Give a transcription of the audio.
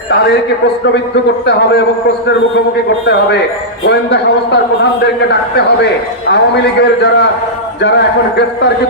তাদেরকে প্রশ্নবিদ্ধ করতে হবে এবং প্রশ্নের মুখোমুখি করতে হবে। গোয়েন্দা সংস্থার প্রধানদেরকে ডাকতে হবে। আওয়ামী লীগের যারা যারা এখন গ্রেফতারকৃত।